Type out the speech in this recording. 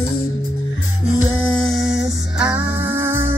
Yes, I.